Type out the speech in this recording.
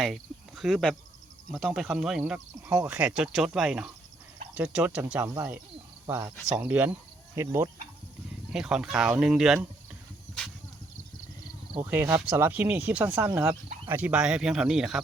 คือแบบ บ่ต้องไปคำนวณหยังนัก เฮาก็แค่จดๆ ไว้เนาะ จดๆ จ๋ำๆ ไว้ว่า 2 เดือน เห็ดบด เห็ดขอนขาว 1 เดือน โอเคครับ สำหรับคลิปนี้คลิปสั้นๆ นะครับ อธิบายให้เพียงเท่านี้นะครับ